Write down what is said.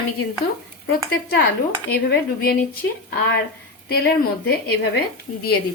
আমি কিন্তু প্রত্যেকটা আলু এইভাবে ডুবিয়ে নিচ্ছি আর তেলের মধ্যে এইভাবে দিয়ে দিচ্ছি।